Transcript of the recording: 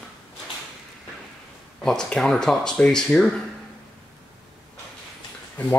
Lots of countertop space here. And